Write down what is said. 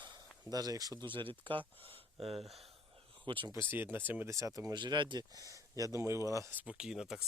Навіть якщо дуже рідка, хочемо посіяти на 70-му міжряді, я думаю, вона спокійно так.